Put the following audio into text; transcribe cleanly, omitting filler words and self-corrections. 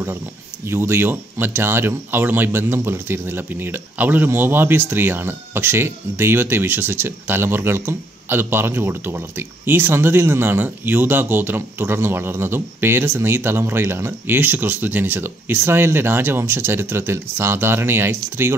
തുടർന്നു. യൂദയോ മറ്റാരും അവളുമായി ബന്ധം പുലർത്തിയിരുന്നില്ല. പിന്നീട് അവളൊരു മോവാബ്യ സ്ത്രീയാണ്. പക്ഷേ ദൈവത്തെ വിശ്വസിച്ച് തലമുറകൾക്കും അത് പറഞ്ഞു കൊടുത്തു വളർത്തി. ഈ സന്തതിയിൽ നിന്നാണ് യൂദാ ഗോത്രം തുടർന്ന് വളർന്നതും പേരസ് എന്ന ഈ തലമുറയിലാണ് യേശു ക്രിസ്തു ജനിച്ചതും. ഇസ്രായേലിന്റെ രാജവംശ ചരിത്രത്തിൽ സാധാരണയായി സ്ത്രീകൾ